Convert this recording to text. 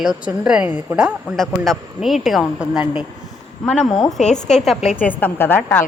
చుండ్రు అనేది కూడా ఉండకుండా నీట్గా ఉంటుందండి. మనము ఫేస్కి అయితే అప్లై చేస్తాం కదా.